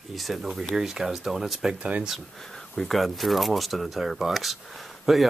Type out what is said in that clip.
He's sitting over here. He's got his donuts, Pegtines, and we've gotten through almost an entire box. But yeah,